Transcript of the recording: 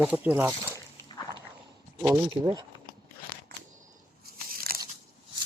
Okutuyorlardı. Onun gibi.